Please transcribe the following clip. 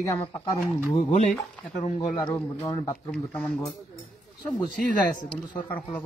আমাৰ পাকা ৰুম গ'লেই, এটা ৰুম গ'ল আৰু বৰ্তমান বাথৰুম দুটামান গ'ল, চব গুচি যাই আছে। কিন্তু চৰকাৰৰ ফালৰ।